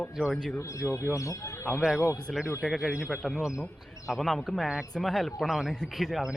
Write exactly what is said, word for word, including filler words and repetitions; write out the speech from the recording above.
Join ചെയ്തു. ജോബി വന്നു. അവൻ വേഗം ഓഫീസിലെ ഡ്യൂട്ടിയൊക്കെ കഴിഞ്ഞ് പെട്ടെന്ന് വന്നു. അപ്പോൾ നമുക്ക് മാക്സിമം ഹെൽപ്പാണ് അവനെ. അവനെ.